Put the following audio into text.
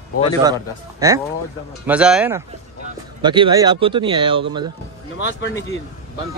बहुत जबरदस्त हैं, मजा आया ना? बाकी भाई आपको तो नहीं आया होगा मजा? नमाज पढ़नी चाहिए।